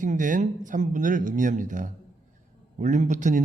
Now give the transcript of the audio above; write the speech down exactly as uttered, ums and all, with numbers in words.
된 삼 분을 의미합니다. 올림 버튼이나.